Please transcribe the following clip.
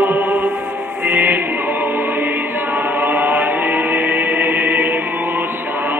E noi saremo.